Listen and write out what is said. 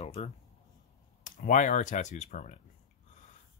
Over. Why are tattoos permanent?